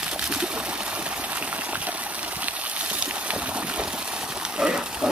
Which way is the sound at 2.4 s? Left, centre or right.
Right.